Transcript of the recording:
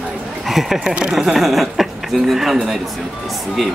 ないって。全然噛んでないですよってすげえ。